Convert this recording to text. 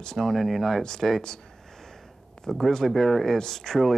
It's known in the United States. The grizzly bear is truly